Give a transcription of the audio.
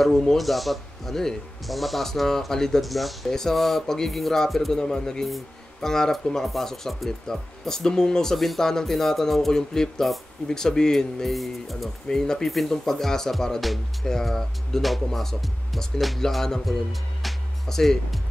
Mo dapat ano eh, pang mataas na kalidad na. Eh, sa pagiging rapper ko naman, naging pangarap ko makapasok sa FlipTop. Mas dumungaw sa bintanang tinatanaw ko yung FlipTop, ibig sabihin may napipintong pag-asa para doon. Kaya doon ako pumasok. Mas pinaglaanan ko yun. Kasi